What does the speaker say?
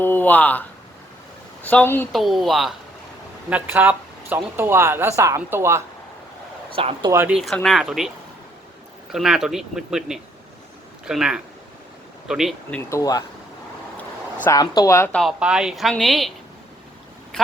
ว สองตัว นะครับสองตัวแล้วสามตัว สามตัวที่ข้างหน้าตัวนี้ ข้างหน้าตัวนี้มืดๆนี่ ข้างหน้า ตัวนี้หนึ่งตัว สามตัวต่อไปข้างนี้